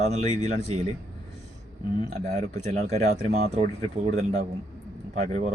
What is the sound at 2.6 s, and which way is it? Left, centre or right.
Speech, right.